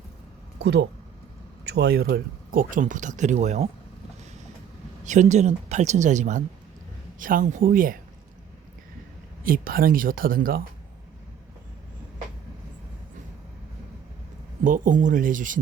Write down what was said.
구독, 좋아요를 꼭 좀 부탁드리고요. 현재는 8,000자지만 향후에 이 반응이 좋다든가 뭐 응원을 해주신.